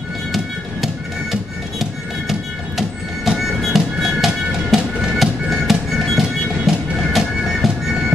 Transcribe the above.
(no speech)